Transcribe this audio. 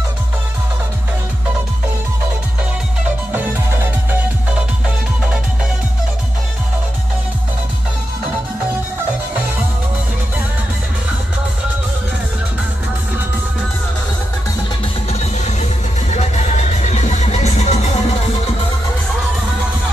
(no speech)